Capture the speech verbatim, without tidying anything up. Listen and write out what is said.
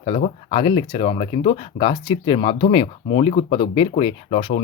তাহলে দেখো, আগের লেকচারেও আমরা কিন্তু গাছ চিত্রের মাধ্যমে মৌলিক উৎপাদক বের করে লসাগু।